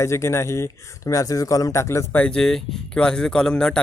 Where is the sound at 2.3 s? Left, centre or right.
Centre.